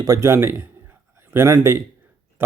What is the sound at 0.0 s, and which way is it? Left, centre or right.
Speech, right.